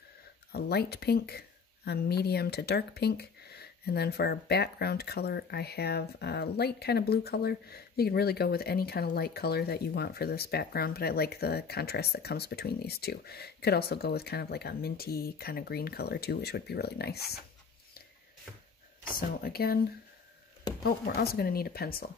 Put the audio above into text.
a light pink, a medium to dark pink, and then for our background color, I have a light kind of blue color. You can really go with any kind of light color that you want for this background, but I like the contrast that comes between these two. You could also go with kind of like a minty kind of green color too, which would be really nice. So again, oh, we're also going to need a pencil.